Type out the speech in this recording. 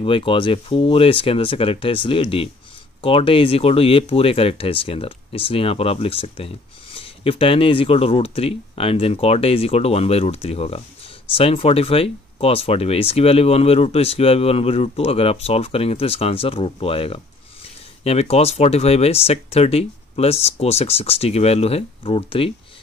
By cos A पूरे इसके अंदर से करेक्ट है, इसलिए D. Cot A is equal to ये पूरे करेक्ट है इसके अंदर, इसलिए यहाँ पर आप लिख सकते हैं। If tan A is equal to √3 and then cot A is equal to 1/√3 होगा। Sin 45 cos 45, इसकी वैल्यू 1/√2, इसकी वैल्यू 1/√2, अगर आप सॉल्व करेंगे तो इसका आंसर √2 आएगा। यहाँ पे cos 45 by sec 30 plus cosec 60 की वैल्यू है √3।